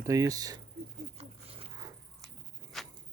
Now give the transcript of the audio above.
Dayız.